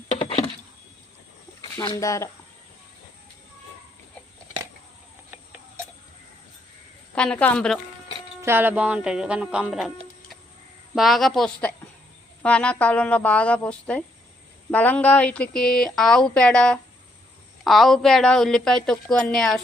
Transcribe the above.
మందార, కనకాంబరం చాలా బాగుంటాయి. కనకాంబరాలు బాగా పూస్తాయి, వానాకాలంలో బాగా పూస్తాయి బలంగా. వీటికి ఆవు పేడ, ఉల్లిపాయ తొక్కు అన్నీ.